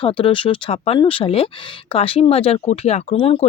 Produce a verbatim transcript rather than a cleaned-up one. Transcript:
সতেরোশো ছাপ্পান্ন সালে কাশিমবাজার কুঠি আক্রমণ করে।